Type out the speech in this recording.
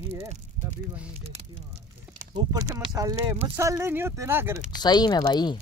तभी बनी टेस्टी वहाँ से। ऊपर से मसाले मसाले नहीं होते ना अगर। सही में भाई।